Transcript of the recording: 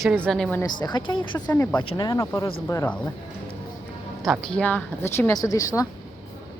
Через за ними несе. Хоча, якщо це не бачу, напевно, порозбирали. Так, зачем я сюди йшла?